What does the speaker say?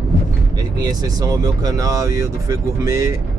Em exceção ao meu canal e o do Fê Gourmet.